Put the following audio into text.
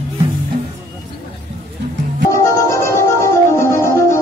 (no speech)